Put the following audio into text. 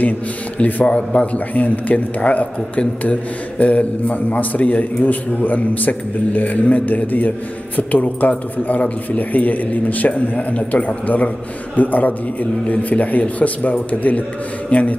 اللي في بعض الأحيان كانت عائق، وكانت المعاصرية يوصلوا أن سكب المادة هذه في الطرقات وفي الأراضي الفلاحية اللي من شأنها أنها تلحق ضرر بالأراضي الفلاحية الخصبة، وكذلك يعني.